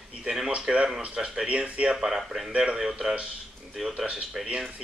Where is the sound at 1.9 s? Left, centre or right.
Centre.